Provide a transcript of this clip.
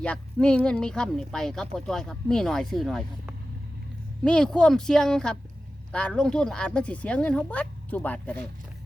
อยากมีเงินมีคำนี่ไปครับพ่อจ้อยครับ มีหน่อยซื้อหน่อยครับ มีความเสี่ยงครับ การลงทุนอาจมันสิเสียเงินเฮาเบิดสุบาทก็ได้